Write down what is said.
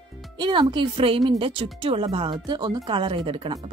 ഇനി നമുക്ക് ഈ ഫ്രെയിമിന്റെ ചുറ്റുമുള്ള ഭാഗത്ത് ഒന്ന് കളർ ചെയ്തെടുക്കണം.